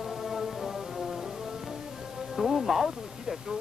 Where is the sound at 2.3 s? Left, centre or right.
Centre.